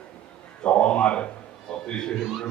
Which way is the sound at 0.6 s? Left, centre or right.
Left.